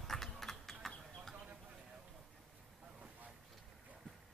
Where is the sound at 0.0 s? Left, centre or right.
Centre.